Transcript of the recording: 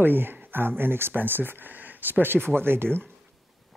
Inexpensive, especially for what they do.